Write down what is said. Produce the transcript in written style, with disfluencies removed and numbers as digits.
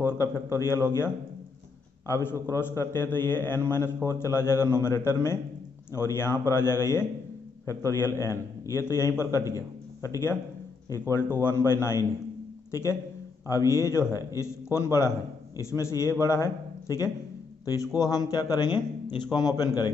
4 का फैक्टोरियल हो गया। अब इसको क्रॉस करते हैं तो ये n - 4 चला जाएगा न्यूमरेटर में और यहाँ पर आ जाएगा ये फैक्टोरियल n, ये तो यहीं पर कट गया, equal to 1/9 है, ठीक है। अब ये जो है इस कौन बड़ा है, इसमें से ये बड़ा है, ठीक है। तो इसको हम क्या करेंगे, इसको हम ओपन करेंगे।